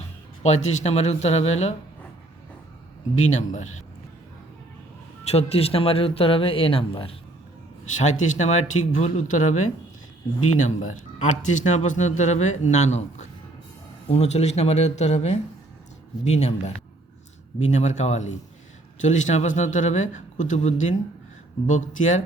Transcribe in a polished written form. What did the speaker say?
35 নম্বরের উত্তর হবে হলো বি নাম্বার। 36 নম্বরের উত্তর হবে এ নাম্বার। 37 নম্বরের ঠিক ভুল উত্তর হবে বি নাম্বার। 38 নম্বর প্রশ্নের উত্তর হবে নানক। 39 নম্বরের উত্তর হবে B number, B number qawwali. 40 নম্বর প্রশ্নের উত্তর হবে কুতুবুদ্দিন বখতিয়ার।